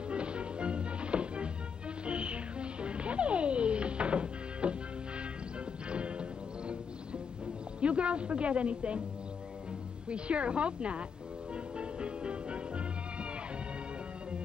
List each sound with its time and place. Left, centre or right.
0.1 s music: right
5.9 s music: right
7.8 s a woman's voice: right
10.0 s a woman's voice: right
11.5 s music: right